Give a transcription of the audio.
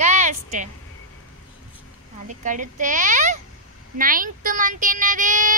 August. அதுக்கடுத்து ninth month என்னது?